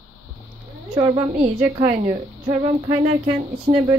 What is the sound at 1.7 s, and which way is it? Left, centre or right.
Speech, right.